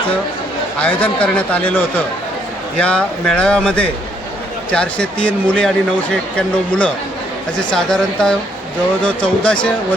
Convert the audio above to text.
आयोजन करण्यात आलेलं होतं. या मेळाव्यामध्ये 403 मुली आणि 991 मुलं असे साधारणतः जवळजवळ 1400.